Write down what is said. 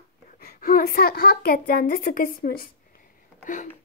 Hakikaten de sıkışmış.